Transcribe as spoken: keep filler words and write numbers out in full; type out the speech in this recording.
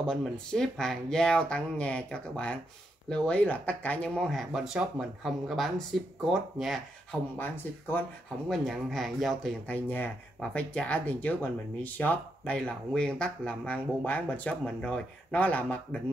Bên mình ship hàng giao tận nhà cho các bạn. Lưu ý là tất cả những món hàng bên shop mình không có bán ship code nha, không bán ship code, không có nhận hàng giao tiền tại nhà mà phải trả tiền trước bên mình mới shop. Đây là nguyên tắc làm ăn buôn bán bên shop mình rồi, nó là mặc định.